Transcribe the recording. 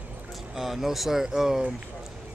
No, sir.